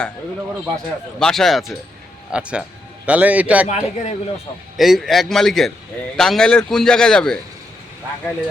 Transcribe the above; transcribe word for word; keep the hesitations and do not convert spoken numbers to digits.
ওইগুলো গরু বাসায় আছে। বাসায় আছে। আচ্ছা, তাহলে এটা একটা- এই মালিকের এগুলো সব। এই এক মালিকের। টাঙ্গাইলের কোন জায়গায় যাবে? টাঙ্গাইলে।